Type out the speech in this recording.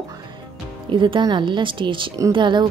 இதுதான் நல்ல ஸ்டேஜ். இந்த அளவுக்கு.